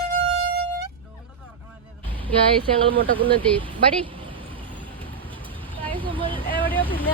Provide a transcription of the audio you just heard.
Guys, ഞങ്ങൾ മുട്ടക്കുന്നെത്തി. ബടി. നമ്മൾ എവിടെയോ പിന്നെ.